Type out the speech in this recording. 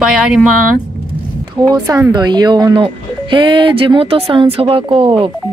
ぱいあります。東山道硫黄の、へえ、地元産そば粉。